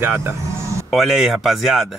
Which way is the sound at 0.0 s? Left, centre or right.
Right.